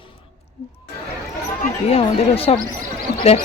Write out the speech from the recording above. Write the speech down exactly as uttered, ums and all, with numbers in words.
দিয়ে আমাদেরও সব দেখা।